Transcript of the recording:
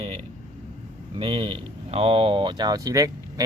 นี่โอ้เจ้าชีเล็ก